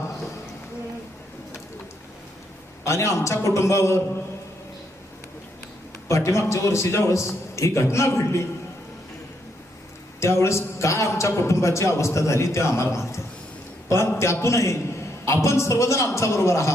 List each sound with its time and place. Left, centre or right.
2.8 s a man's voice: left
6.1 s a man's voice: left
10.2 s a man's voice: left